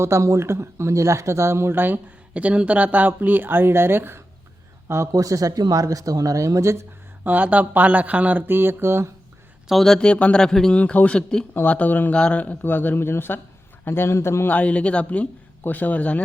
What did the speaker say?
चौथा मोल्ट म्हणजे लास्टचा मोल्ट आहे. याच्यानंतर आता आपली आळी डायरेक्ट कोशासाठी मार्गस्थ होणार आहे. म्हणजेच आता पाला खाणार ती एक 14 ते 15 फिडिंग खाऊ शकते वातावरण गार किंवा गरमीच्यानुसार, आणि त्यानंतर मग आळी लगेच आपली कोशावर जाण्यास.